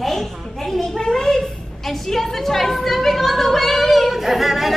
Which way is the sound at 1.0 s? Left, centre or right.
Left.